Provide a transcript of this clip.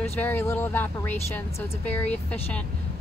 There's very little evaporation, so it's a very efficient